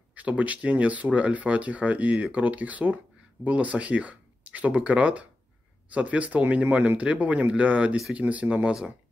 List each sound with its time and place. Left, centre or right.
0.1 s speech: right